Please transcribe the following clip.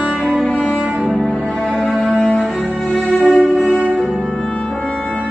(no speech)